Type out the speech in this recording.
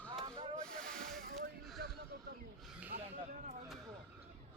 আমরা ওই।